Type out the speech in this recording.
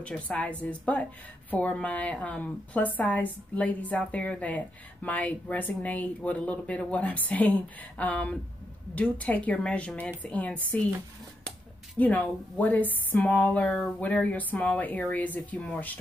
Your size is. But for my plus size ladies out there that might resonate with a little bit of what I'm saying, do take your measurements and see, you know, what is smaller, what are your smaller areas if you're more